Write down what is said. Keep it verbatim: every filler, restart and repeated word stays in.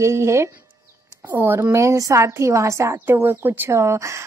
यही है। और मैं साथ ही वहाँ से आते हुए कुछ।